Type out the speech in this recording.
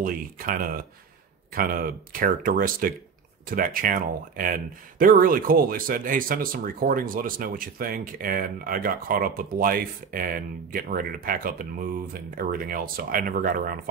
Kind of characteristic to that channel. And they were really cool. They said, hey, send us some recordings, let us know what you think. And I got caught up with life and getting ready to pack up and move and everything else, so I never got around to